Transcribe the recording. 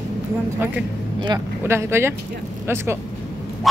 You want to try? Oke, enggak, udah itu aja. Ya. Let's go.